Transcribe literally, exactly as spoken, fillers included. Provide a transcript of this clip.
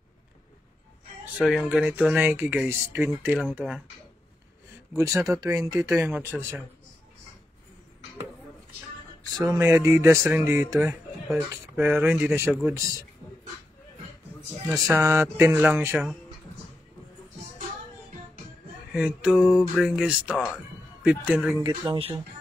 So yung ganito Nike guys, twenty lang to ah. Goods na to, twenty to yung hot siya. So may Adidas rin dito eh. Pero hindi na siya goods. Nasa ten lang siya. Ito Bridgestone, fifteen ringgit lang siya.